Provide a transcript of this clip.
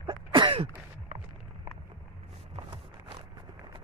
(no speech)